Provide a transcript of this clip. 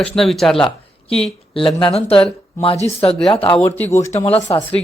प्रश्न विचारला की लग्नानंतर माझी सगळ्यात आवडती गोष्ट मला सासरी.